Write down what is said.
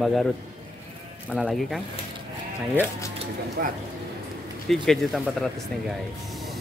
Garut. Mana lagi, Kang? Nah, yuk. 3,4. 3.400.000 nih, guys.